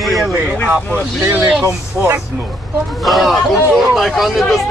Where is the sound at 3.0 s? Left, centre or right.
Centre.